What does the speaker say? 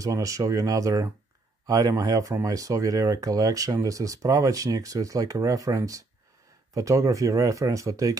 Just want to show you another item I have from my Soviet era collection. This is Spravochnik, so it's like a reference, photography reference for taking